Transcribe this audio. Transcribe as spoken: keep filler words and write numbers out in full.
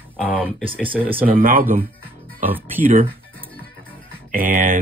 Um, it's, it's, a, it's an amalgam of Peter and